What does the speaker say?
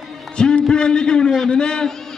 Chempionligi unvonini.